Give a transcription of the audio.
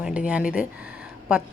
വേണ്ടി ഞാനിത്.